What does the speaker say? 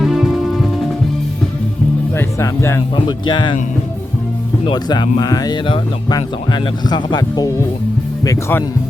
ได้สามอย่างปลาหมึกย่าง หนวดสามไม้แล้วขนมปังสองอันแล้วก็ข้าวผัดปูเบคอน